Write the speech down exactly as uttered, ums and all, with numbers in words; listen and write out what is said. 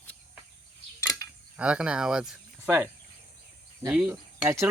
आला का नाही आवाज? कसं आहे ही नॅचरल.